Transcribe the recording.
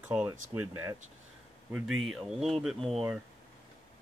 Call it Squid Match, would be a little bit more.